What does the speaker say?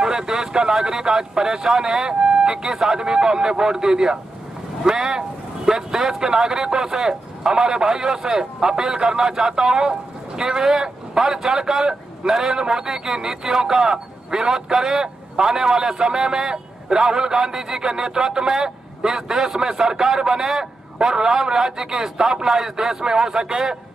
पूरे देश का नागरिक आज परेशान है कि किस आदमी को हमने वोट दे दिया। मैं इस देश के नागरिकों से, हमारे भाइयों से अपील करना चाहता हूं कि वे बढ़ चढ़कर नरेंद्र मोदी की नीतियों का विरोध करें। आने वाले समय में राहुल गांधी जी के नेतृत्व में इस देश में सरकार बने और राम राज्य की स्थापना इस देश में हो सके।